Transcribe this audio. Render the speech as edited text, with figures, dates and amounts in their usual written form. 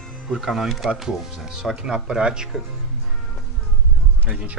por canal em 4 ohms, né? Só que na prática a gente